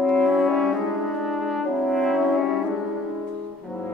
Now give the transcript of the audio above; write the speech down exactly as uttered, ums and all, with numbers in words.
(no speech)